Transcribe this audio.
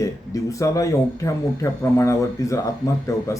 दिवसाला एवढ्या मोठ्या प्रमाणावरती जर आत्महत्या होत.